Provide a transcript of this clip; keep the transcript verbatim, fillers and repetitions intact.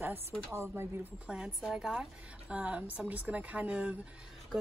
Obsessed with all of my beautiful plants that I got. Um, so I'm just gonna kind of go